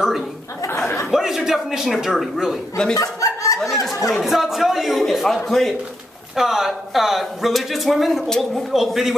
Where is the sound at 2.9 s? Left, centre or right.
Left.